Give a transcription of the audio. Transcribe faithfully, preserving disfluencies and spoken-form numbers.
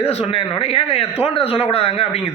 எதை சொன்னேன்னொடனே, ஏங்க என் தோன்றதை சொல்லக்கூடாதாங்க அப்படிங்குது.